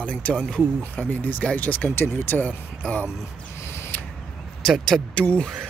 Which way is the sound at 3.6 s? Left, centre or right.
Left.